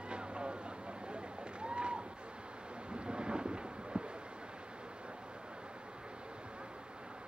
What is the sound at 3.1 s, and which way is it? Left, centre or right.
Thunder, right.